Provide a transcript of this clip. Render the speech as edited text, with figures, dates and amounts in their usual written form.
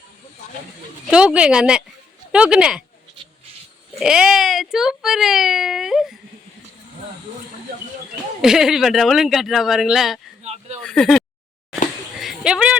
தூக்கு எங்க அண்ணன் தூக்குனே. ஏ சூப்பரு. எப்படி பண்ற? ஒழுங்கு காட்டுறா பாருங்களேன். எப்படி.